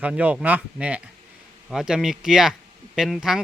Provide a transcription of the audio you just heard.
คันโยกเนาะเนี่ย ก็จะมีเกียร์เป็นทั้ง